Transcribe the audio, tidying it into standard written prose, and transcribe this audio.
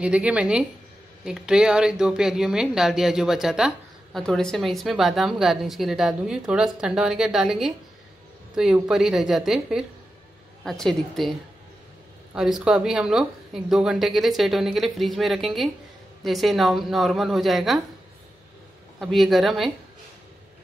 ये देखिए मैंने एक ट्रे और दो प्यालियों में डाल दिया जो बचा था, और थोड़े से मैं इसमें बादाम गार्निश के लिए डाल दूँगी। थोड़ा सा ठंडा होने के बाद डालेंगे तो ये ऊपर ही रह जाते हैं, फिर अच्छे दिखते हैं। और इसको अभी हम लोग 1-2 घंटे के लिए सेट होने के लिए फ्रिज में रखेंगे, जैसे नॉर्मल हो जाएगा। अभी ये गर्म है।